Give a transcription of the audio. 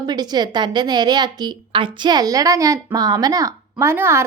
പിടിച്ച് തന്റെ നേരെയാക്കി. അച്ഛയല്ലടാ ഞാൻ, മാമനാ. മനു.